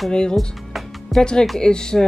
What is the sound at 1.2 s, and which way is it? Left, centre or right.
Speech, centre.